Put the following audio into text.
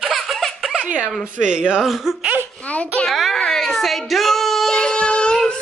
She having a fit, y'all. All right, say deuce.